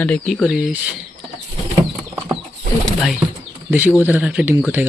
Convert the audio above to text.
আরে কি করিস ভাই? দেশি কবুতর আর একটা ডিম কোথায়?